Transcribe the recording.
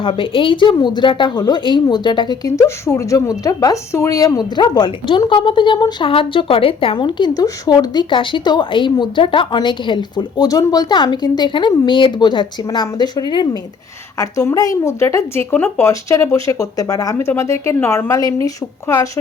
হবে। এই যে মুদ্রাটা হলো, এই মুদ্রাটাকে কিন্তু সূর্য মুদ্রা বা সূর্য মুদ্রা বলে। ওজন কমাতে যেমন সাহায্য করে, তেমন কিন্তু সর্দি কাশিতেও এই মুদ্রাটা অনেক হেল্পফুল। ওজন বলতে আমি কিন্তু এখানে মেদ বোঝাচ্ছি, মানে আমাদের শরীরের মেদ। আর তোমরা এই মুদ্রাটা যে কোনো পশ্চারে বসে করতে পারো। আমি তোমাদেরকে নর্মাল এমনি সূক্ষ্ম আসন।